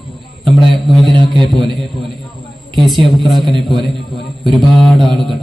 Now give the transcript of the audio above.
നമ്മുടെ മൊയ്തീനാക്കയെ പോലെ, KC അബുക്രാക്കനെ പോലെ ഒരുപാട് ആളുകൾ.